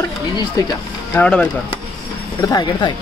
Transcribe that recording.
এই জিনিস তুইটা। হ্যাঁ, ওটা বের কর। এটা থাক, এটা থাক।